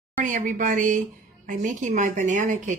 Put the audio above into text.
Morning, everybody. I'm making my banana cake.